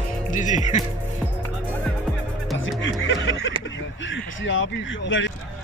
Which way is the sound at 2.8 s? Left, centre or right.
Left.